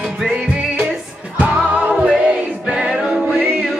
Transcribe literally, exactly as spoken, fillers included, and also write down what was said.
Baby, it's always better with you.